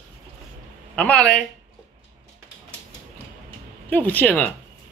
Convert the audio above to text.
阿嬷嘞？又不见了。